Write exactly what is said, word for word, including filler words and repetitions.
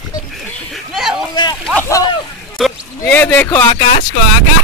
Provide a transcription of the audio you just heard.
ये देखो आकाश को, आकाश।